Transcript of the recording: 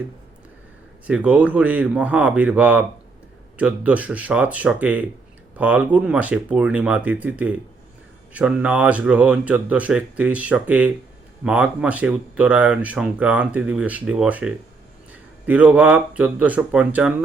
শ্রী গৌরহরির মহাআবির্ভাব 1407 শকে ফাল্গুন মাসে পূর্ণিমা তিথিতে, সন্ন্যাস গ্রহণ 1431 শকে মাঘ মাসে উত্তরায়ণ সংক্রান্তি দিবসে, তিরোভাব 1455।